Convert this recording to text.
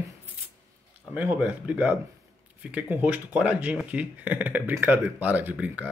Amém, Roberto. Obrigado. Fiquei com o rosto coradinho aqui. Brincadeira. Para de brincar.